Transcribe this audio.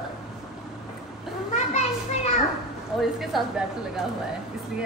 और इसके साथ बेल्ट लगा हुआ है, इसलिए।